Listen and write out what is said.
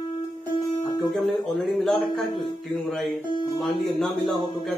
अब क्योंकि हमने ऑलरेडी मिला रखा है तो ट्यून हो रहा है। मान लीजिए ना मिला हो तो क्या।